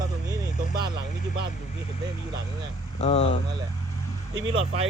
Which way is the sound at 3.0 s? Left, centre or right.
Centre.